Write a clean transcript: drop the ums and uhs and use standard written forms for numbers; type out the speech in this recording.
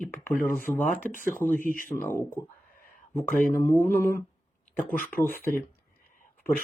І популяризувати психологічну науку в україномовному також просторі. В першу